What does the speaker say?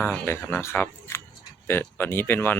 ากเลยนะครับ วันนี้เป็นวัน